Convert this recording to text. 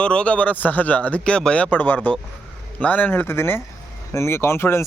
ರೋಗ ಬರೋದು ಸಹಜ, ಅದಕ್ಕೆ ಭಯ ಪಡಬಾರ್ದು. ನಾನೇನು ಹೇಳ್ತಿದ್ದೀನಿ, ನಿಮಗೆ ಕಾನ್ಫಿಡೆನ್ಸ್.